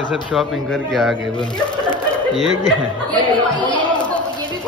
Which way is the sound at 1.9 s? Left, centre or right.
Centre.